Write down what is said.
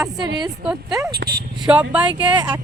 আসছে রিলস করতে, সবাইকে।